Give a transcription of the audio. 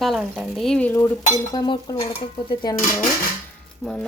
అంటండి. వీళ్ళు ఉల్లిపాయ ముక్కలు ఉడకకపోతే తినరు. మొన్న.